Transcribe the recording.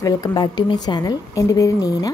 Welcome back to my channel. എന്റെ പേര് നീന.